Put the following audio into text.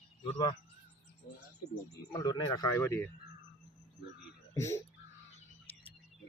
หลุดบ่ ก็ดวงดี มันหลุดในราคาพอดี ดวงดี